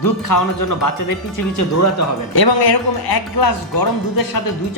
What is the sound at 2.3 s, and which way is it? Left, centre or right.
Speech, left.